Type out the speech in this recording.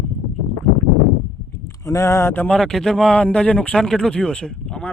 અને આ તમારા ખેતરમાં અંદાજે નુકસાન કેટલું થયું હશે? અમારા.